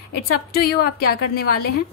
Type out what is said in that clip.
It's up to you आप क्या करने वाले हैं।